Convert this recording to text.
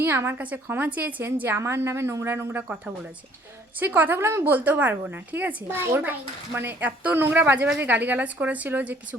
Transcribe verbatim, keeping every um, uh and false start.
আমার কাছে ক্ষমা চেয়েছেন যে আমার নামে নোংরা নোংরা কথা বলেছে। সেই কথাগুলো আমি বলতেও পারবো না, ঠিক আছে? ওর মানে এত নোংরা বাজে বাজে গালিগালাজ করেছিল যে কিছু।